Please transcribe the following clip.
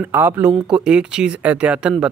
आप लोगों को एक चीज़ एहतियातन।